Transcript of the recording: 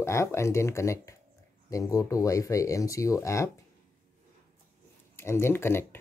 App and then connect. Then go to WiFi MCU app and then connect.